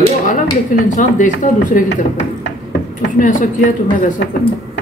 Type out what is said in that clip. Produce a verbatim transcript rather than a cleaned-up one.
वो अलग, लेकिन इंसान देखता दूसरे की तरफ है, उसने ऐसा किया तो मैं वैसा करूँ।